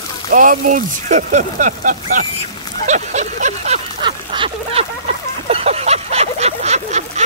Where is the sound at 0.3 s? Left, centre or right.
Right.